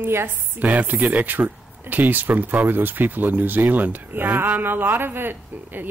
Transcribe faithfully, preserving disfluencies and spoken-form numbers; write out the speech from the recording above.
Yes. yes. They have to get expertise from probably those people in New Zealand, right? Yeah, um, a lot of it.